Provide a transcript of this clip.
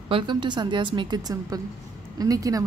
Welcome to Sandhya's make it simple. இன்றைக்கி நம்ம